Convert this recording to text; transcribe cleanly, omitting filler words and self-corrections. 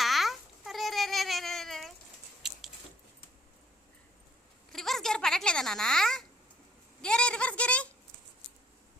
రే రే రే రే రే రే, reverse gear పడట్లేదా నానా? గేరే, reverse గేరే.